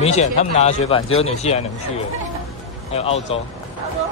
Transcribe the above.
明显，他们拿的雪板只有纽西兰能去了，还有澳洲。